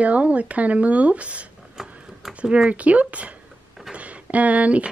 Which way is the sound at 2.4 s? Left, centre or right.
Right.